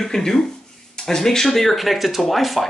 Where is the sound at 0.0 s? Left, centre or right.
Centre.